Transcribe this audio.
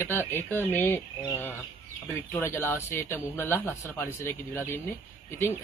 ඒක මේ අපි වික්ටෝරියා ජලාශයට මුහුණලා ලස්සන පරිසරයක ඉදිරිලා තින්නේ. ඉතින්.